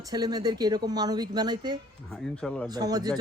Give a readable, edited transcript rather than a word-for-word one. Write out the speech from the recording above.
ছেলে মেয়েদেরকে এরকম মানবিক বানাইতে? হ্যাঁ, ইনশাল্লাহ। সমাজের।